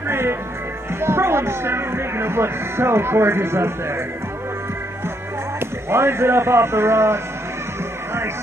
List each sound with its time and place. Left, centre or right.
0.1 s music: right
1.0 s speech: right
5.9 s speech: right